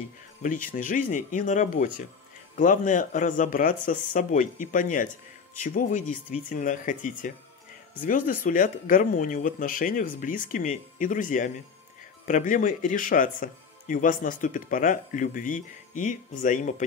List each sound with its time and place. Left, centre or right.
0.4 s speech: left